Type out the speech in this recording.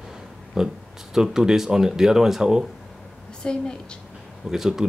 No, so 2 days on. The other one is how old? Same age. Okay, so 2